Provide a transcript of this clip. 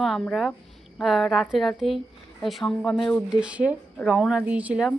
আমরা রাতে রাতেই সঙ্গমের উদ্দেশ্যে রওনা দিয়েছিলাম।